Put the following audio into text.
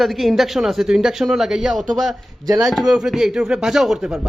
এদিকে ইন্ডাকশন আছে, তো ইন্ডাকশনও লাগাইয়া অথবা জেনারেল চুলার উপরে দিয়ে এটার উপরে ভাজাও করতে পারবা।